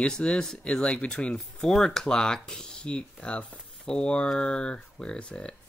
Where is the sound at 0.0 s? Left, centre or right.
Centre.